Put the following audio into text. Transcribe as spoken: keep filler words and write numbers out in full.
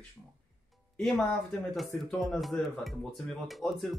לשמוע. אם אהבתם את הסרטון הזה ואתם רוצים לראות עוד סרטונים